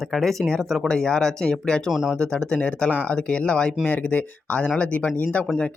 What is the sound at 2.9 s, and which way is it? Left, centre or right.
Speech, left.